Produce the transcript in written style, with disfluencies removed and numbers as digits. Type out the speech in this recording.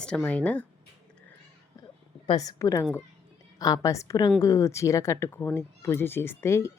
ఇష్టమైన పసుపు రంగు, ఆ పసుపు రంగు చీర కట్టుకొని పూజ చేస్తే.